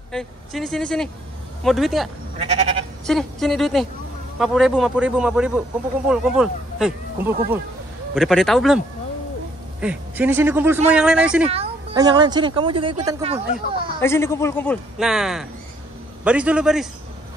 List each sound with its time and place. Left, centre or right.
0.1 s speech: centre
2.3 s sheep: centre
3.1 s speech: centre
11.4 s speech: centre
14.0 s speech: centre